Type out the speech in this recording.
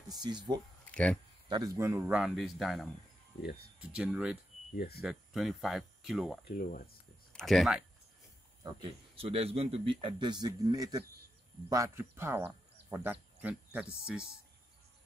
36 volt. Okay. That is going to run this dynamo. Yes. To generate the 25 kilowatt. Kilowatts. Yes. At night. Okay. So there's going to be a designated battery power for that 36.